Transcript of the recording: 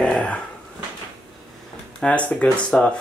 Yeah, that's the good stuff.